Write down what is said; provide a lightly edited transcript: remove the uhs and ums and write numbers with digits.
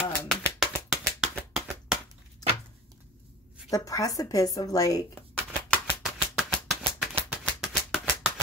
The precipice of like